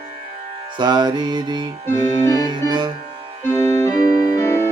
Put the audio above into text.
സ രി രി നീ.